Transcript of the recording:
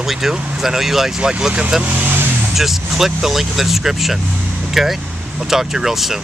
Really do, because I know you guys like looking at them. Just click the link in the description, okay? I'll talk to you real soon.